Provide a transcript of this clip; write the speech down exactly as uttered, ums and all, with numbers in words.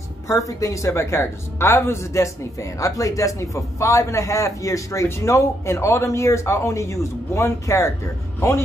Perfect thing you said about characters. I was a Destiny fan. I played Destiny for five and a half years straight. But you know, in all them years, I only used one character. Only.